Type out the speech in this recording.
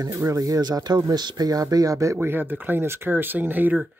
And it really is. I told Mrs. PIB, I bet we have the cleanest kerosene heater.